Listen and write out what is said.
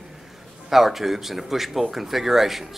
Power tubes in a push-pull configuration.